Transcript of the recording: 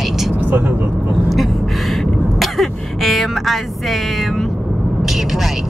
אז Keep right.